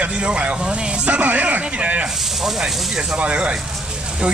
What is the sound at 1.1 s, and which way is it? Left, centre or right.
Speech, right.